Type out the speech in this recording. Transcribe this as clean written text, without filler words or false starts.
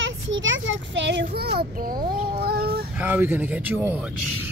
Yes, he does look very horrible. How are we going to get George?